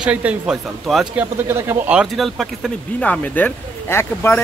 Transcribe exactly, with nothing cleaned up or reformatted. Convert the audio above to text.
শাড়িতে আমি ফয়সাল। তো আজকে আপনাদেরকে দেখাবো অরিজিনাল পাকিস্তানি বিন আহমেদের একবারে।